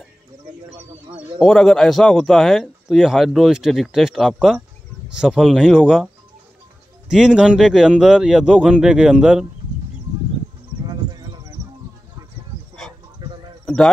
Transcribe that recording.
और अगर ऐसा होता है तो ये हाइड्रोस्टेटिक टेस्ट आपका सफल नहीं होगा। 3 घंटे के अंदर या 2 घंटे के अंदर।